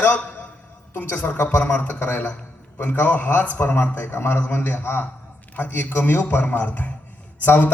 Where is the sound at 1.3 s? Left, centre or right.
Left.